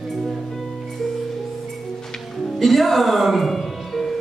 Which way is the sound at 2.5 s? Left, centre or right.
Centre.